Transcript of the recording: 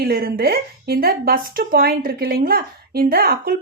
இருந்து இந்த first point இருக்கு இல்லைங்களா, இந்த அக்குள்.